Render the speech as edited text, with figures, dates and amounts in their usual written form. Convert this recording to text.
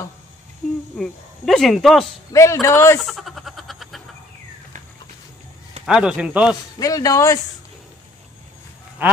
200. 1,200. Ah, 200. 1,200.